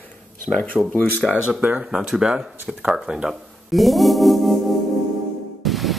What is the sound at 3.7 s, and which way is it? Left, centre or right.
Organ, centre.